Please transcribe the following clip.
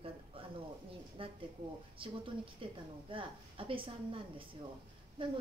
かになってこう仕事に来てたのが安倍さんなんですよ。なの